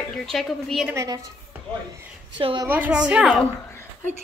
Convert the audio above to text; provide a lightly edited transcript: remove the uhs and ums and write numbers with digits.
Your checkup will be in a minute. So what's wrong with you now? I